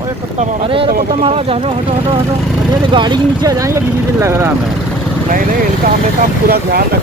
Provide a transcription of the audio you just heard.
अरे कुत्ता महाराज, हटो हटो हटो हटो। अरे गाड़ी के नीचे आ जाएंगे, किसी दिन लग रहा हमें। नहीं नहीं, इनका हमेशा पूरा ध्यान रखते।